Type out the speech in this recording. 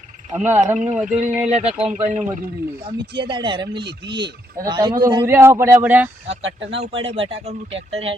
અમે હરમની મજૂરી નહીં લેતા, કોમ કરીને મજૂરી લઈએ. અમે ચિયા દાડે હરમની લીધી એ? તો તમે તો હુર્યા હો પડ્યા પડ્યા. આ કટ્ટર ના ઉપાડે બટાકાનું ટ્રેક્ટર.